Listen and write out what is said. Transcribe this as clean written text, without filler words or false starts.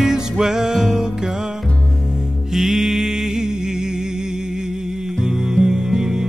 Welcome here.